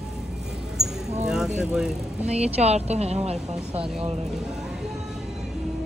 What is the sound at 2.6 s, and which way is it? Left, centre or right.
Speech, right.